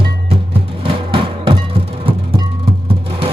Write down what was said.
(no speech)